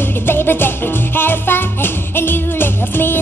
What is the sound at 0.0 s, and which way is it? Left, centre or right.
Music, left.